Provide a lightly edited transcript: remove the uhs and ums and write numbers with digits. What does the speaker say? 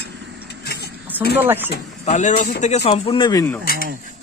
সুন্দর লাগছে। তালের রসের থেকে সম্পূর্ণ ভিন্ন। হ্যাঁ।